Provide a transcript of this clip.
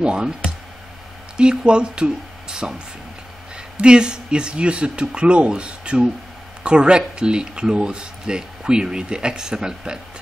Want equal to something. This is used to close, to correctly close the query, the XMLpet.